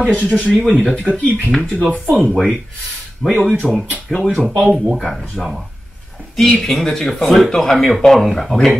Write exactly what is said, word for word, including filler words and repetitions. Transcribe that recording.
关键是就是因为你的这个低频这个氛围，没有一种给我一种包裹感，你知道吗？低频的这个氛围都还没有包容感。OK。